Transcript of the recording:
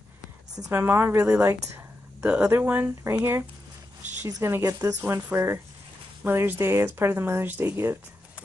Since my mom really liked the other one right here, she's going to get this one for Mother's Day as part of the Mother's Day gift.